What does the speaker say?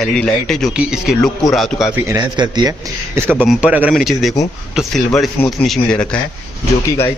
LED light है जो कि इसके लुक को रात को काफ़ी एनहेंस करती है। इसका बम्पर अगर मैं नीचे से देखूँ तो silver smooth finishing में दे रखा है, जो कि गाइस।